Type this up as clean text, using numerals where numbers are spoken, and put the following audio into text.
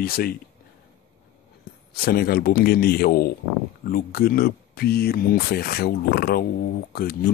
Say Sénégal boobu ngeen di yeewoo, lu gën a pire mu ngi fay xew, lu raw que ñun.